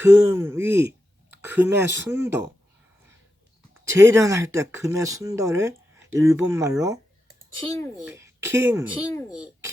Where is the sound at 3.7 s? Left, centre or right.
Centre.